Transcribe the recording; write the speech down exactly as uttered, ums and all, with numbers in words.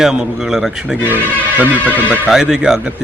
ಮೃಗಗಳ ರಕ್ಷಣೆಗೆ ತಂದಿರತಕ್ಕಂಥ ಕಾಯ್ದೆಗೆ ಅಗತ್ಯ.